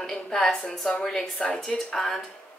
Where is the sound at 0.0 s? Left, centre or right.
Centre.